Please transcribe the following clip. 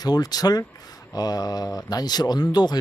겨울철 난실 온도.